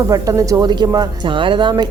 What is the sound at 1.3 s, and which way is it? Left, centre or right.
Speech, right.